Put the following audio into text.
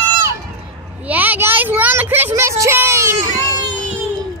Yeah, guys, we're on the Christmas train.